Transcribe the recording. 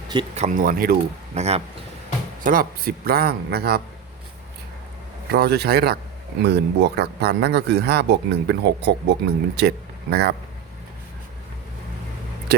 คิดคำนวณให้ดูนะครับ สำหรับ 10 ล่างนะครับ เราจะใช้หลักหมื่นบวกหลักพันนั่นก็คือ5บวก1เป็น6 6บวก1เป็น7นะครับ